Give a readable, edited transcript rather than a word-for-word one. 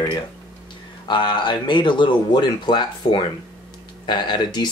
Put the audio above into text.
Area. I've made a little wooden platform at a